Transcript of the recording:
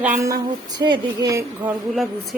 রান্না হচ্ছে, এদিকে ঘরগুলা গুছিয়ে।